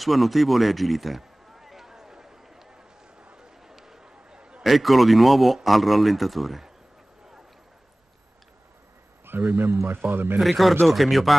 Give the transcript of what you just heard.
Sua notevole agilità. Eccolo di nuovo al rallentatore. Ricordo che mio padre